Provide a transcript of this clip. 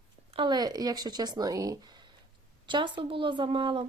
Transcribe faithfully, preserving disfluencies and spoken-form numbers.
Але, якщо чесно, і часу було замало.